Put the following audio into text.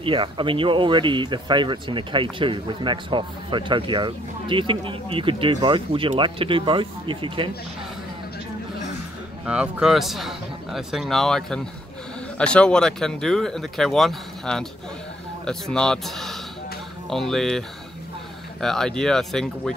Yeah, I mean, you're already the favourites in the K2 with Max Hoff for Tokyo. Do you think you could do both? Would you like to do both if you can? Of course. I think now I show what I can do in the K1, and it's not only idea. I think we